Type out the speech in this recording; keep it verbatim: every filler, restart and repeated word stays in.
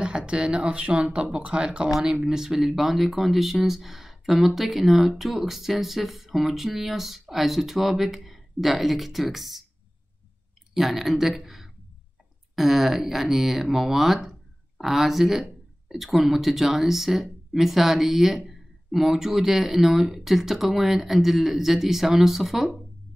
حتى نعرف شلون نطبق هاي القوانين بالنسبة لل boundary conditions. فمعطيك انه two extensive homogeneous isotropic dielectrics، يعني عندك آه يعني مواد عازلة تكون متجانسة مثالية موجودة، انه تلتقي وين؟ عند ال Z يساوي الصفر.